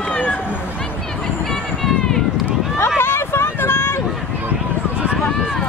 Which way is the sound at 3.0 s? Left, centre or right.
Left.